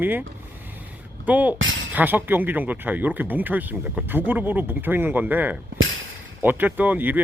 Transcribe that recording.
또 5경기 정도 차이, 이렇게 뭉쳐 있습니다. 그러니까 두 그룹으로 뭉쳐 있는 건데 어쨌든 1위.